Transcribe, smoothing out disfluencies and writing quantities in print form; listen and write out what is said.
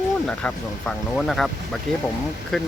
นนะครับฝั่งโน้นนะครับเมื่อกี้ผมขึ้น